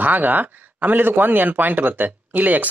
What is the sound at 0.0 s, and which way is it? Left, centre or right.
Speech, right.